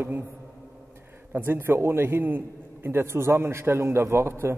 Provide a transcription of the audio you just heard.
Dann sind wir ohnehin in der Zusammenstellung der Worte.